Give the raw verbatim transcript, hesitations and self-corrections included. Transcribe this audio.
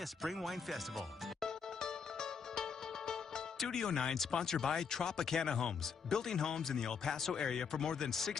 Spring Wine Festival. Studio nine, sponsored by Tropicana Homes, building homes in the El Paso area for more than sixty.